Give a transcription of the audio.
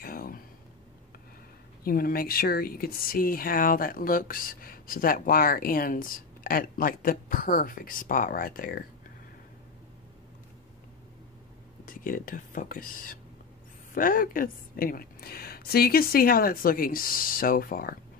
Go. You want to make sure you can see how that looks so that wire ends at like the perfect spot right there to get it to focus. Focus. Anyway, so you can see how that's looking so far.